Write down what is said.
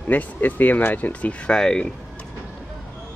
This is the emergency phone.